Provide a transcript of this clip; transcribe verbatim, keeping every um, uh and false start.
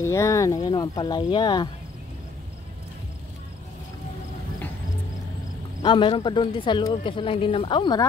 Ayan, ayan o, ampalaya. Ah, mayroon pa doon din sa loob kasi lang hindi naman. Oh, marami.